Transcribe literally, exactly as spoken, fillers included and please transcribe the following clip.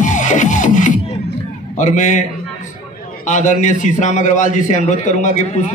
और मैं आदरणीय शीशराम अग्रवाल जी से अनुरोध करूंगा कि पुष्प।